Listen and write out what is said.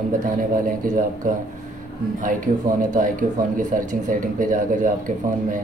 हम बताने वाले हैं कि जो आपका iQOO phone है तो iQOO phone की सर्चिंग सेटिंग पे जाकर जो आपके फ़ोन में।